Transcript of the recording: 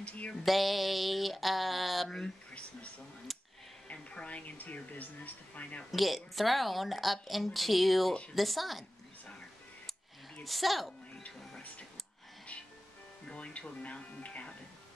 they get thrown up into the sun. So, going to a mountain cabin.